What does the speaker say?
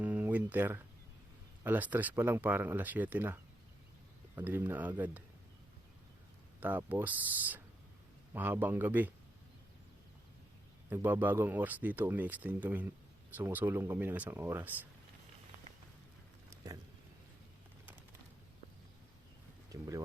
Winter, alas 3 pa lang parang alas 7 na. Madilim na agad. Tapos mahaba ang gabi. Nagbabago ang oras dito, umi-extend kami, sumusulong kami ng isang oras. Yan. Yung.